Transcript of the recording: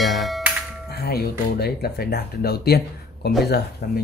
Hai yếu tố đấy là phải đạt được đầu tiên. Còn bây giờ là mình.